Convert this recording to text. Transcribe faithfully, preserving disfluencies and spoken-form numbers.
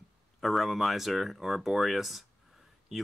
Aromamizer or a Boreas, you